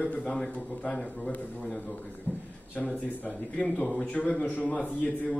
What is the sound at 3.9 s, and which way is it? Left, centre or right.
A man's voice, centre.